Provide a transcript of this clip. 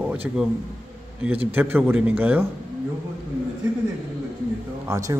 지금 이게 지금 대표 그림인가요? 요것도 이제 최근에 그린 것 중에서. 아, 최근.